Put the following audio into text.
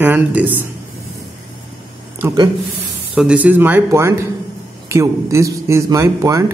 And this. Okay, so this is my point Q, this is my point.